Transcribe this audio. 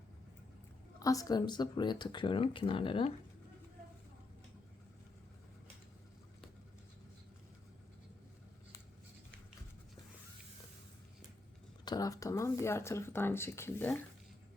Askılarımızı buraya takıyorum kenarlara. Bu taraf tamam. Diğer tarafı da aynı şekilde.